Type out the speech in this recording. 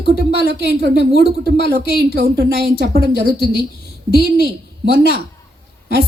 కుటుంబాలు ఒకే ఇంట్లో ఉంటే 3 కుటుంబాలు ఒకే ఇంట్లో ఉంటున్నాయని చెప్పడం జరుగుతుంది. దీన్ని మొన్న.